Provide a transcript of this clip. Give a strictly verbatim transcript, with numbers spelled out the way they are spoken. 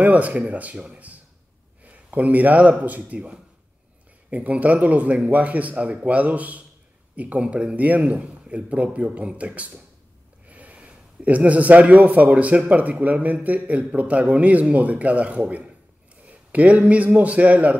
Nuevas generaciones, con mirada positiva, encontrando los lenguajes adecuados y comprendiendo el propio contexto. Es necesario favorecer particularmente el protagonismo de cada joven, que él mismo sea el